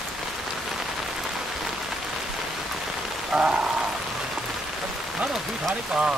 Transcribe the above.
나는 거의 다니까.